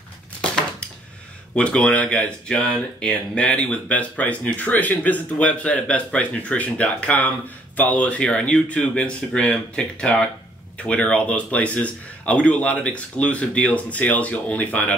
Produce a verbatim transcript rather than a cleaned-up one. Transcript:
What's going on, guys? John and Maddie with Best Price Nutrition. Visit the website at best price nutrition dot com. Follow us here on YouTube, Instagram, TikTok, Twitter, all those places. Uh, we do a lot of exclusive deals and sales you'll only find out.